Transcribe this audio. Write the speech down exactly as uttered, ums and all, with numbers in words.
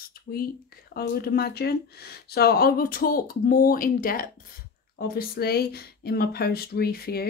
week, I would imagine. So I will talk more in depth, obviously, in my post review.